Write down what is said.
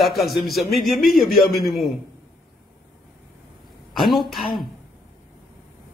Aka nsɛm sɛ me deɛ meyɛ bia menim o. I know time.